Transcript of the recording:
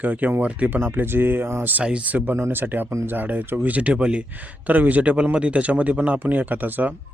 किंवा वरती पण आपले जे साईज बनवण्यासाठी आपण झाडं व्हेजिटेबल आहे, तर व्हेजिटेबलमध्ये त्याच्यामध्ये पण आपण या खताचा.